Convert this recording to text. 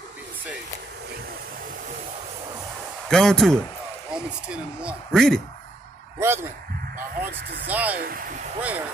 Being saved. Go on to it. Romans 10:1. Read it. Brethren, my heart's desire and prayer.